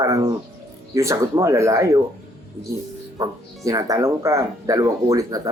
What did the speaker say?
Parang yung sagot mo, lalayo. Pag tinatanong ka, dalawang ulit na.